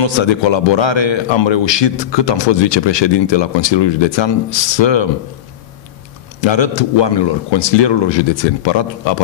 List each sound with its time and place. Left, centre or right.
0.0 s a man's voice: left
6.4 s a man's voice: left